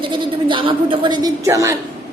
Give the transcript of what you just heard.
তুমি জামা ফুটো করে দিচ্ছ আমার।